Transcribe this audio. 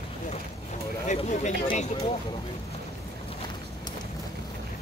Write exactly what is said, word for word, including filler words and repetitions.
Hey, Blue, can you change the ball?